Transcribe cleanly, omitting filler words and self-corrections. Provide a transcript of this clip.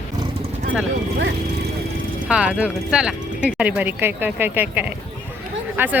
चला, हा दोघं चला. भारी भारी काय काय काय काय काय असं.